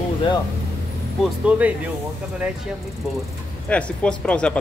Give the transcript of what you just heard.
Aí, ó. Postou, vendeu. Uma caminhonetinha muito boa. É, se fosse pra usar pra